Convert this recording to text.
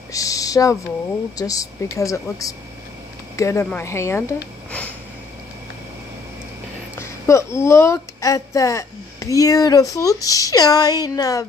shovel just because it looks good in my hand. But look at that beautiful china